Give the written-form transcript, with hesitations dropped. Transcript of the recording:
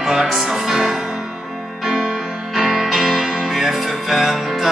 Tobaksaffär. Med förväntan.